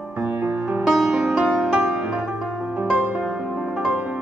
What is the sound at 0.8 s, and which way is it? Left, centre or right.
Music, centre.